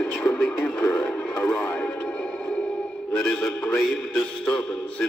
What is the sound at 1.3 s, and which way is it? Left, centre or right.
Music, left.